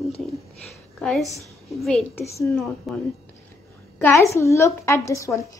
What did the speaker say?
Guys, wait, this is not one. Guys, look at this one.